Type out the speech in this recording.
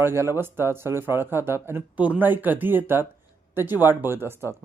घ्यायला बसतात, सगळे फराळ खातात आणि पूर्णाई कधी येतात त्याची वाट बघत असतात.